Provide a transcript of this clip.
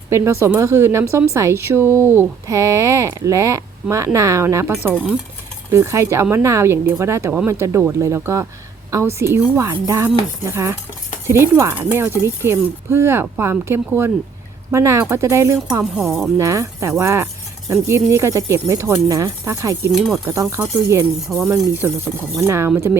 เป็นผสมก็คือน้ำส้มสายชู แท้และมะนาวนะผสม หรือใครจะเอามะนาวอย่างเดียวก็ได้แต่ว่ามันจะโดดเลยแล้วก็เอาซีอิ๊วหวานดำนะคะ ชนิดหวานไม่เอาชนิดเค็มเพื่อความเข้มข้น มะนาวก็จะได้เรื่องความหอมนะ แต่ว่าน้ำจิ้มนี่ก็จะเก็บไม่ทนนะ ถ้าใครกินไม่หมดก็ต้องเข้าตู้เย็น เพราะว่ามันมีส่วนผสมของมะนาวมันจะเหม็น